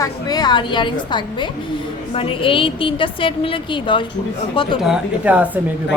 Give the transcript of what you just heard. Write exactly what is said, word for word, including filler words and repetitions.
থাকবে আর ইয়ারিংস থাকবে। মানে এই তিনটা সেট মিলে কি দশ কত? এটা এটা আছে মেবি।